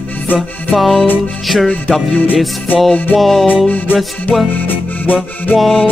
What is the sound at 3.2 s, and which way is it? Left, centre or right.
Music, centre.